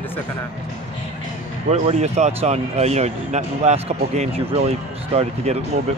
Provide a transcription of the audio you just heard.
The second half. What are your thoughts on, not the last couple games you've really started to get a little bit